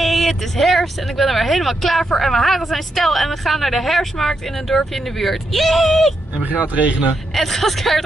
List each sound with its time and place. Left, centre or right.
0.0 s a woman's voice: centre
6.4 s speech: right
7.3 s a woman's voice: centre